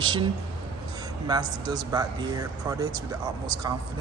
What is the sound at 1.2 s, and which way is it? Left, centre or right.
Speech, centre.